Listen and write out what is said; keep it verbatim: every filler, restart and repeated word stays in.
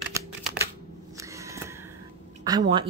I want